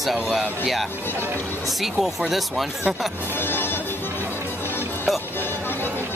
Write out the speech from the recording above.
So, yeah. Sequel for this one. Oh.